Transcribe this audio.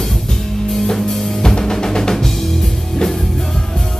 (no speech)